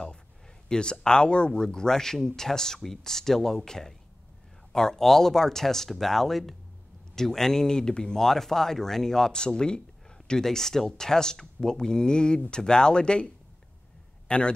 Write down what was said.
Is our regression test suite still okay? Are all of our tests valid? Do any need to be modified or any obsolete? Do they still test what we need to validate? And are